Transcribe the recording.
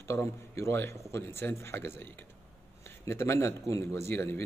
محترم يراعي حقوق الإنسان في حاجة زي كده. نتمنى تكون الوزيرة نيفين.